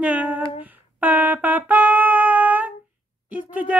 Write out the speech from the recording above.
Ba ba ba. It's the